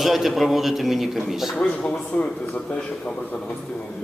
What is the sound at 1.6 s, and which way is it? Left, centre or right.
Speech, left.